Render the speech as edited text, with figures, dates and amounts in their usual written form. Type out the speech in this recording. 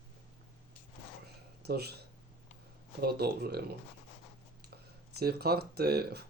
Тож, продовжуємо. Ці карти.